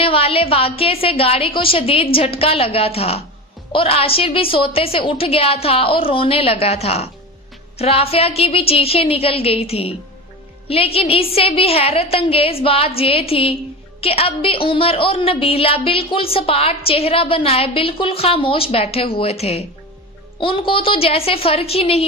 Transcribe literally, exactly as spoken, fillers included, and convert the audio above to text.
वाले वाक़ये से गाड़ी को शदीद झटका लगा था और आशिर भी सोते से उठ गया था और रोने लगा था। राफिया की भी चीखें निकल गई थी। लेकिन इससे भी हैरत अंगेज बात यह थी कि अब भी उमर और नबीला बिल्कुल सपाट चेहरा बनाए बिल्कुल खामोश बैठे हुए थे। उनको तो जैसे फर्क ही नहीं।